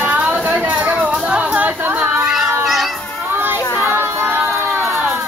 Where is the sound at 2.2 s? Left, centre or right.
Centre.